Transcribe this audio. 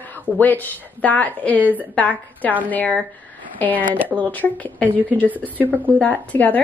which that is back down there. And a little trick is you can just super glue that together.